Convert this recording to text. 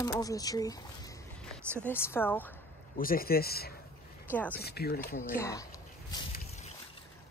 I'm over the tree. So this fell. It was like this. Yeah. It's beautiful. Yeah.